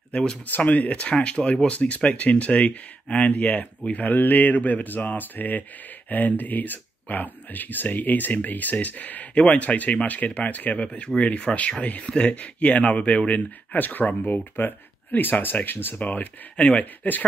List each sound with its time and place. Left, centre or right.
0.1 s speech: centre
0.5 s speech: left